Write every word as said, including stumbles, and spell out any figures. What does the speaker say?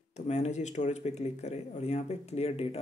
तो manage storage पे click करें और यहाँ पे क्लियर डेटा।